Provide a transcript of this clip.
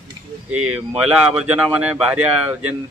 ଏଇ ମଇଳା ଆବର୍ଜନା ମାନେ ବାହାରିଆ ଯେନ୍।